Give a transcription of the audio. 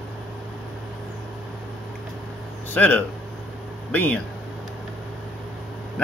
Setup. Bin.